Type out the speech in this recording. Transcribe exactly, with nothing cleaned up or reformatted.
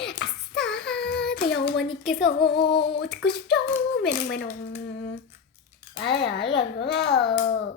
아싸, 저희 어머니께서 듣고 싶죠? 메롱메롱. 빨리 알려줘요.